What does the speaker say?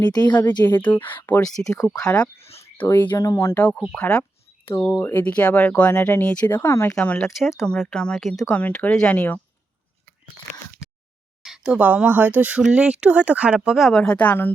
নিতেই হবে, যেহেতু পরিস্থিতি খুব খারাপ, তো এই জন্য মনটাও খুব খারাপ। তো এদিকে আবার গয়নাটা নিয়েছি, দেখো আমার কেমন লাগছে, তোমরা একটু আমার কিন্তু কমেন্ট করে জানিও। তো বাবা মা হয়তো শুনলে একটু হয়তো খারাপ পাবে, আবার হয়তো আনন্দ।